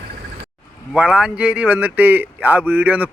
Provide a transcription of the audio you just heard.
വളാഞ്ചേരി വന്നിട്ട് ആ വീഡിയോ ഒന്ന്.